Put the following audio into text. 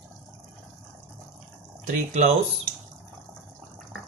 3 cloves.